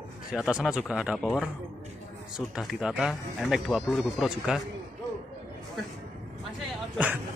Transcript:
Di atas sana juga ada power, sudah ditata NX 20.000 Pro juga.